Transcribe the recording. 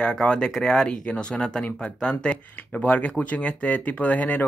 Acabas de crear y que no suena tan impactante. Les voy a dejar que escuchen este tipo de género.